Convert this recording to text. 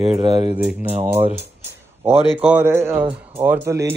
Hair dryer देखना है और एक और है, और तो ले।